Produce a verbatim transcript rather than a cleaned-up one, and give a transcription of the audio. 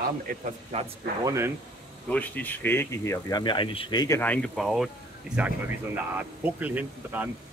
Haben etwas Platz gewonnen durch die Schräge hier. Wir haben hier eine Schräge reingebaut. Ich sage mal wie so eine Art Buckel hinten dran.